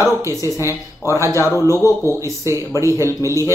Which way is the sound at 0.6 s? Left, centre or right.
Right.